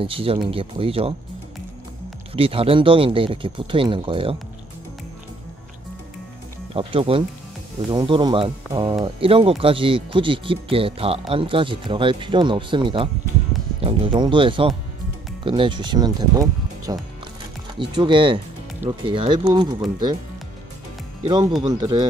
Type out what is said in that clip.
지점인 게 보이죠? 둘이 다른 덩인데 이렇게 붙어 있는 거예요. 앞쪽은 이 정도로만, 이런 것까지 굳이 깊게 다 안까지 들어갈 필요는 없습니다. 그냥 이 정도에서 끝내주시면 되고, 자, 이쪽에 이렇게 얇은 부분들, 이런 부분들은